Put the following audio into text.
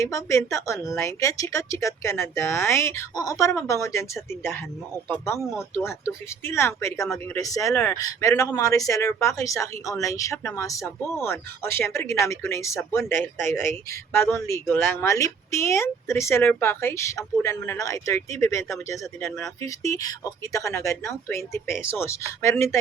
Mabenta online. Kaya check out, check out ka na, day. Oo, para mabango dyan sa tindahan mo. O, pabango, 250 lang. Pwede ka maging reseller. Meron ako mga reseller package sa aking online shop ng mga sabon. O, syempre, ginamit ko na yung sabon dahil tayo ay bagong ligo lang. Mga lip tint, reseller package. Ang punan mo na lang ay 30. Bebenta mo dyan sa tindahan mo ng 50. O, kita ka na agad ng 20 pesos. Meron din tayo.